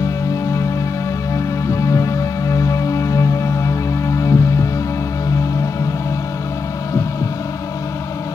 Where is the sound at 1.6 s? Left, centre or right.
Left.